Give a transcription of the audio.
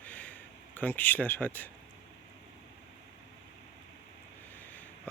Kankişler hadi.